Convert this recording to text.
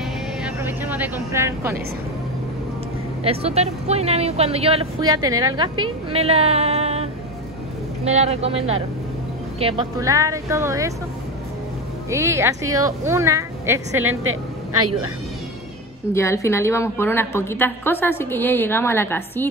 Aprovechamos de comprar con esa. Es súper buena. A mí cuando yo fui a tener al Gaspi, me la recomendaron. Que postular y todo eso. Y ha sido una excelente ayuda. Ya al final íbamos por unas poquitas cosas, así que ya llegamos a la casita.